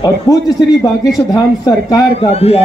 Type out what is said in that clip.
और पूज्य श्री बागेश्वर धाम सरकार का भी।